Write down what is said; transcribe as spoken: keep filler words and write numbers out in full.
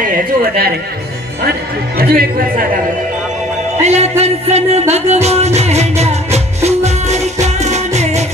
હજુ વધારે, હજુ એક વરસાદ આવે. એલા કરસન ભગવાન હેડા. દ્વારકા.